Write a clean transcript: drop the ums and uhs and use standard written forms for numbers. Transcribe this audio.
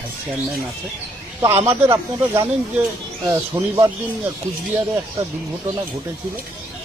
Vice chairman আছে। তো আমাদের আপনারা জানেন যে শনিবার দিন কুচবিহারে একটা দুর্ঘটনা ঘটেছিল।